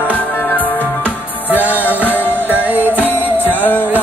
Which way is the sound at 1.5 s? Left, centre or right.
Right.